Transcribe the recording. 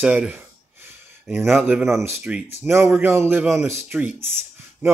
Said, and you're not living on the streets. No, we're going to live on the streets. No.